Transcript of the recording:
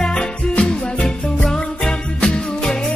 I do, I get the wrong time to do it.